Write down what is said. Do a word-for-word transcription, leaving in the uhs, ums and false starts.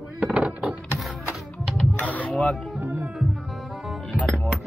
Para lumuwag. Mm. Ayun na, lumuwag.